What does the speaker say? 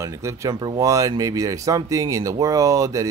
Cliffjumper 1, maybe there's something in the world that